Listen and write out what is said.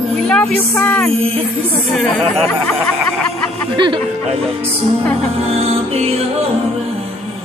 We love you, Khan. I love you. So I'll be alright.